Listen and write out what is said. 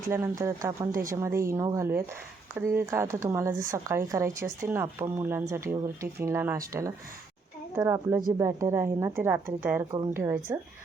घेतल्यानंतर आता आपण त्याच्यामध्ये इनो घालूयात. कधी काय होतं, तुम्हाला जर सकाळी करायची असतील ना अप्पम मुलांसाठी वगैरे टिफिनला, नाश्त्याला, तर आपलं जे बॅटर आहे ना ते रात्री तयार करून ठेवायचं.